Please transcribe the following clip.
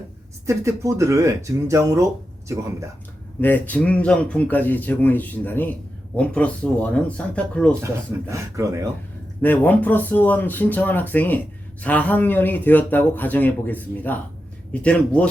street food를 증정으로 제공합니다. 네, 증정품까지 제공해 주신다니 1+1은 산타클로스 같습니다. 그러네요. 네, 1+1 신청한 학생이 4학년이 되었다고 가정해 보겠습니다. 이때는 무엇